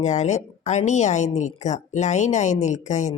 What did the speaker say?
പറഞ്ഞാൽ അണിയായി നിൽക്കുക, ലൈനായി നിൽക്കുക.